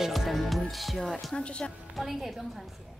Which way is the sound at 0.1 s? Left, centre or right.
Centre.